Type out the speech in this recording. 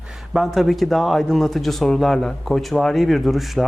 Ben tabii ki daha aydınlatıcı sorularla, koçvari bir duruşla.